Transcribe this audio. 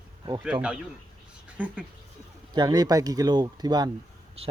โอ้ เครื่องเก่ายุ่น จากนี้ไปกี่กิโลที่บ้าน